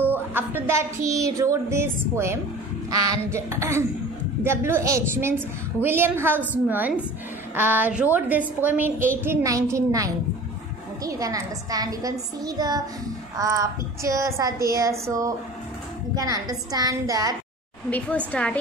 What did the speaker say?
After that he wrote this poem, and WH means William Huysmans wrote this poem in 1899. Okay, you can understand, you can see the pictures are there, so you can understand that. Before starting